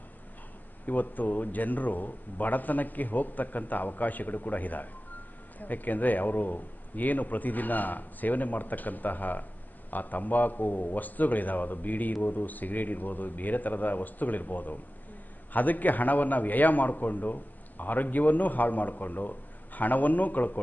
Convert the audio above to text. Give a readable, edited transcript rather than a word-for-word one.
ಇವತ್ತು ಜನರು ಬಡತನಕ್ಕೆ ಹೋಗ್ತಕ್ಕಂಥ ಅವಕಾಶಗಳು ಕೂಡ ಇದ್ದಾವೆ. ಯಾಕೆಂದರೆ ಅವರು ಏನು ಪ್ರತಿದಿನ ಸೇವನೆ ಮಾಡ್ತಕ್ಕಂತಹ ಆ ತಂಬಾಕು ವಸ್ತುಗಳಿದ್ದಾವೆ, ಅದು ಬೀಡಿ ಇರ್ಬೋದು, ಸಿಗರೇಟ್ ಇರ್ಬೋದು, ಬೇರೆ ಥರದ ವಸ್ತುಗಳಿರ್ಬೋದು, ಅದಕ್ಕೆ ಹಣವನ್ನು ವ್ಯಯ ಮಾಡಿಕೊಂಡು ಆರೋಗ್ಯವನ್ನು ಹಾಳು ಮಾಡಿಕೊಂಡು ಹಣವನ್ನು ಕಳ್ಕೊಂಡು.